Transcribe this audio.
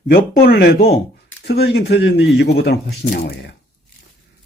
몇 번을 해도 틀어지긴 틀어지는데 이거보다는 훨씬 양호해요.